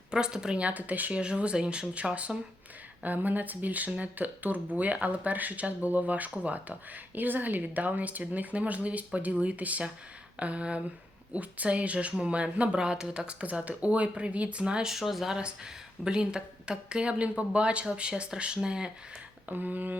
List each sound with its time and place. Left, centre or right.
0.1 s speech: centre
0.6 s speech: right
1.1 s speech: right
3.0 s speech: right
7.2 s speech: right
13.7 s speech: right
14.6 s speech: right
14.8 s speech: centre
15.4 s speech: right
19.5 s speech: right